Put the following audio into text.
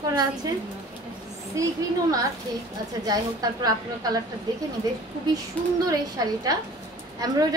করা আছে, সি গ্রিনও না ঠিক। আচ্ছা যাই হোক, তারপর আপনার কালারটা দেখে নিবে। খুবই সুন্দর এই শাড়িটা, এমব্রয়ডারি।